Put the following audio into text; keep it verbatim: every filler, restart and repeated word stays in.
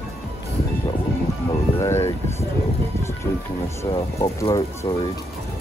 We've got women with no legs, still just drinking herself, or bloke, sorry.